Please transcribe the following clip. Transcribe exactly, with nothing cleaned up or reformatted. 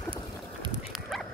(no speech)